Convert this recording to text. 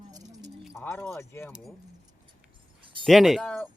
6వ అధ్యాయము తీయండి.